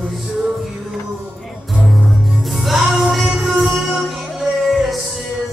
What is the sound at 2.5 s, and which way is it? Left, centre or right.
Music, centre.